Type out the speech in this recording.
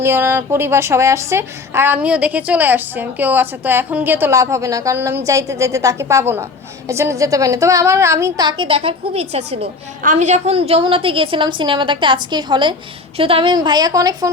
ওনার পরিবার সবাই আসছে, আর আমিও দেখে চলে আসছি। আমি কেউ আচ্ছা, তো এখন গিয়ে তো লাভ হবে না, কারণ আমি যাইতে যাইতে তাকে পাবো না, এর জন্য যেতে পারিনি। তবে আমি তাকে দেখার খুব ইচ্ছা ছিল। আমি যখন যমুনাতে গিয়েছিলাম সিনেমা দেখতে আজকে হলে, শুধু আমি ভাইয়াকে অনেক ফোন।